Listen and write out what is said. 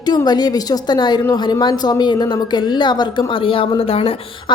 ഏറ്റവും വലിയ വിശ്വസ്തനായിരുന്നു ഹനുമാൻ സ്വാമി എന്ന് നമുക്ക് എല്ലാവർക്കും അറിയാവുന്നതാണ്.